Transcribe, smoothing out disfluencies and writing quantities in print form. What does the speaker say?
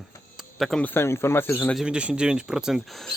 Taką dostałem informację, że na 99%